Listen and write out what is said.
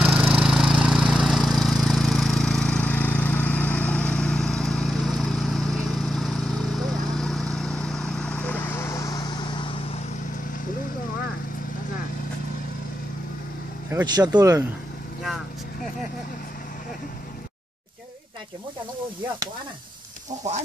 Koj tsis tso tuaj lawm.